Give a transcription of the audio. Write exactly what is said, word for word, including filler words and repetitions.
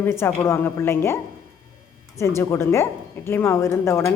சாப்பிடுவாங்க பிள்ளைங்க. செஞ்சு கொடுங்க. இட்லி மாவு இருந்த உடனே.